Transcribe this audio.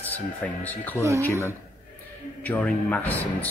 And things, your clergyman, during mass and